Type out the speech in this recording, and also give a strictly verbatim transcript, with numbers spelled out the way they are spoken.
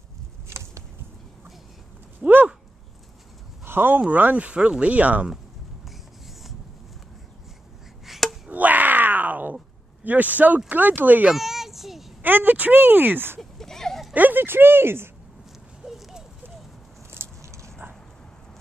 Woo! Home run for Liam. Wow! You're so good, Liam. In the trees! In the trees!